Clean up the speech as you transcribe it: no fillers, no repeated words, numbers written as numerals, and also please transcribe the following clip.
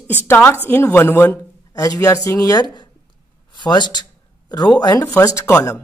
Starts in 1 1, as we are seeing here, first row and first column.